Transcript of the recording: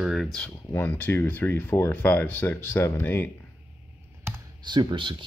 Words 1, 2, 3, 4, 5, 6, 7, 8. Super secure.